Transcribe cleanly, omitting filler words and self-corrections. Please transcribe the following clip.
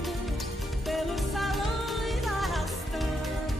Pelos salões arrastando.